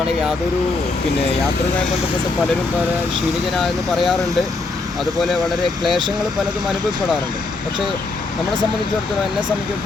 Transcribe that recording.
യാതൊരു പിന്നെ യാത്രയുമായി ബന്ധപ്പെട്ട് പലരും പല ക്ഷീണിതനായെന്ന് പറയാറുണ്ട്. അതുപോലെ വളരെ ക്ലേശങ്ങൾ പലതും അനുഭവപ്പെടാറുണ്ട്. പക്ഷേ നമ്മളെ സംബന്ധിച്ചിടത്തോളം, എന്നെ സംബന്ധിച്ചിടത്തോളം.